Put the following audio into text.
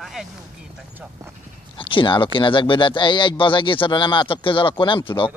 Egy jó képet csak. Hát csinálok én ezekből, de hát egybe az egészet, ha nem álltok közel, akkor nem tudok.